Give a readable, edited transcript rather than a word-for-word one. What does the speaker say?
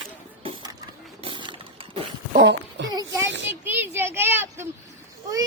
Gerçek değil, şaka yaptım.